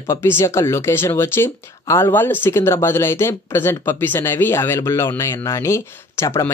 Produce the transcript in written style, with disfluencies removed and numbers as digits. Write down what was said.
Puppies యొక్క location వచ్చి ఆల్వాల్ సికింద్రాబాద్లో అయితే ప్రజెంట్ పప్పీస్ అనేవి అవైలబుల్లో ఉన్నాయన్న అని చెప్పడం.